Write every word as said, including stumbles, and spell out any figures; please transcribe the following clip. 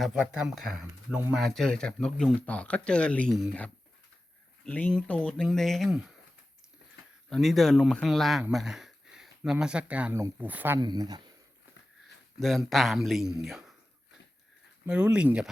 ครับวัดถ้ำขามลงมาเจอจับนกยุงต่อก็เจอลิงครับ ลิงตูดแดงๆตอนนี้เดินลงมาข้างล่างมา นมัสการหลวงปู่ฟั่นนะครับ เดินตามลิงอยู่ ไม่รู้ลิงจะ